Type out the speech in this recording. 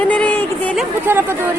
Nereye gidelim? Bu tarafa doğru.